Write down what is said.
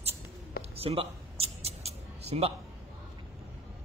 Simba. Simba.